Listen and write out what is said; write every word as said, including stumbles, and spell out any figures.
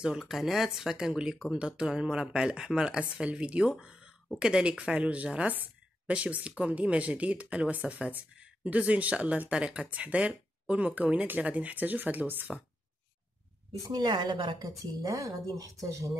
تزور القناة فكنقول لكم ضغطوا على المربع الأحمر أسفل الفيديو، وكذلك فعلوا الجرس باش يوصلكم ديما جديد الوصفات. ندوزو ان شاء الله لطريقه التحضير والمكونات اللي غادي نحتاجو في هذه الوصفة. بسم الله على بركة الله. غادي نحتاج هنا.